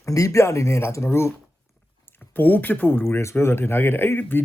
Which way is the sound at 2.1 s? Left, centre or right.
Left.